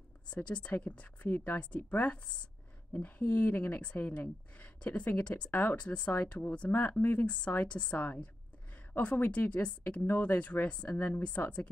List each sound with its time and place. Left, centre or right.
0.3 s speech: centre